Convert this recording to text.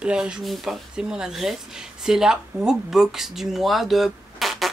Là je vous parle, c'est mon adresse. C'est la Wookbox du mois de...